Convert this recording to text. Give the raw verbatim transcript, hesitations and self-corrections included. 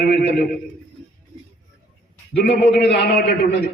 నెరవేర్తలేవు. దున్నపోతు మీద ఆనబడ్డట్టు ఉన్నది.